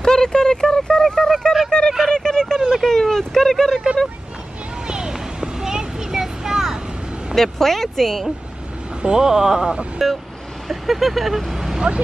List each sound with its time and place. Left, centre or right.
0.0 s a sound: centre
4.8 s a sound: right
7.3 s speech: centre
9.0 s speech: centre
10.0 s vehicle: centre
10.7 s speech: centre